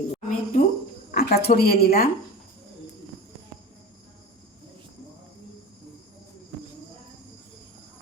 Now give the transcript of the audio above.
আমি একটু আটা ছড়িয়ে নিলাম।